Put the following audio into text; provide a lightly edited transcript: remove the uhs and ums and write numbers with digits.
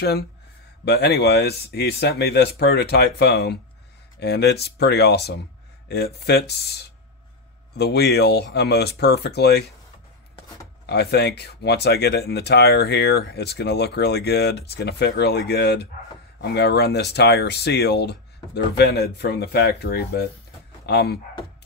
But anyways, he sent me this prototype foam, and it's pretty awesome. It fits the wheel almost perfectly. I think once I get it in the tire here, it's going to look really good. It's going to fit really good. I'm going to run this tire sealed. They're vented from the factory, but I'm